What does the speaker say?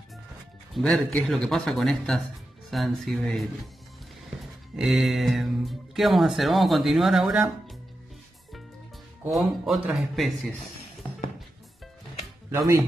Ver qué es lo que pasa con estas Sansevieria. ¿Qué vamos a hacer? Vamos a continuar ahora con otras especies. Lo mismo.